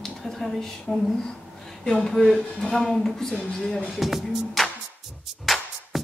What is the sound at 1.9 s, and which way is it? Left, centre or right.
A woman's voice, centre.